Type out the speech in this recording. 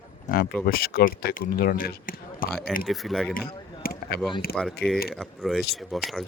প্রবেশ করতে কোনো ধরনের এন্ট্রি ফি লাগে না এবং পার্কে রয়েছে বসার।